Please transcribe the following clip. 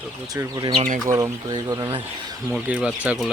তো প্রচুর পরিমাণে গরম, তো এই গরমে মুরগির বাচ্চাগুলো।